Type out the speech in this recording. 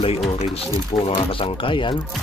Orange din po mga kasangkayan.